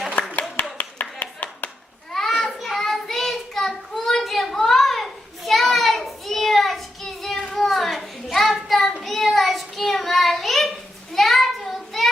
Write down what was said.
Продовжуй, Яся. Раз язичка куді бою, сяють зірочки зимою, як там білочки малі, сплять у.